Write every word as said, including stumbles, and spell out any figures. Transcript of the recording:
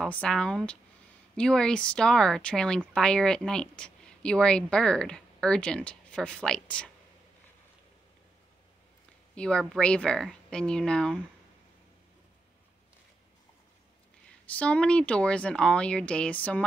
Sound. You are a star trailing fire at night. You are a bird urgent for flight. You are braver than you know. So many doors in all your days, so much.